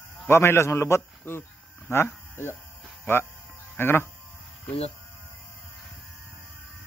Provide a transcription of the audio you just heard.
Wa may los mo lubot. Ha? Wala. Wa. Ay kono. Wala.